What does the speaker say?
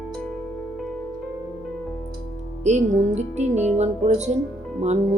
এই মন্দিরটি নির্মাণ করেছেন।